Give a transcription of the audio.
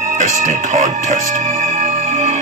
SD card test.